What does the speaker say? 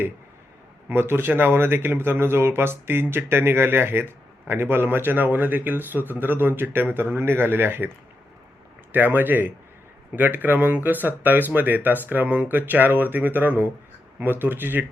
मथुरच्या नावानं देखील मित्रांनो जवळपास 3 चिठ्ठ्या निघाल्या आहेत आणि बलमाच्या नावानं देखील स्वतंत्र 2 चिठ्ठ्या मित्रांनो निघालेल्या आहेत. त्यामध्ये गट क्रमांक 27मध्ये तास क्रमांक 4वरती मित्रांनो मथुरची चिठ्ठी.